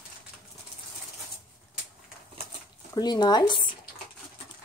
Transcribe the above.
Really nice.